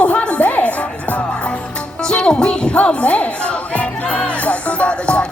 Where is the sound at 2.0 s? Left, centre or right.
Centre.